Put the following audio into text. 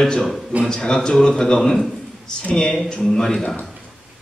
또는 자각적으로 다가오는 생의 종말이다.